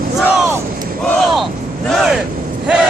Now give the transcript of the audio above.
정원을.